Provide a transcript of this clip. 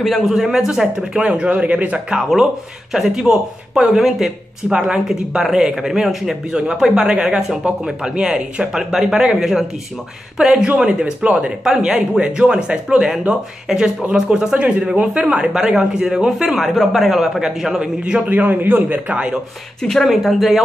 Mi tengo su 6,5-7 perché non è un giocatore che hai preso a cavolo. Cioè, se tipo, poi ovviamente si parla anche di Barreca, per me non ce n'è bisogno, ma poi Barreca, ragazzi, è un po' come Palmieri, cioè Barreca mi piace tantissimo, però è giovane e deve esplodere. Palmieri pure è giovane, sta esplodendo, è già esploso la scorsa stagione, si deve confermare, Barreca anche si deve confermare, però Barreca lo va a pagare 18-19 milioni per Cairo. Sinceramente andrei a